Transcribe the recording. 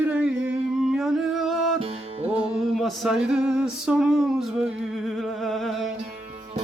Yüreğim yanıyor, olmasaydı sonumuz böyle.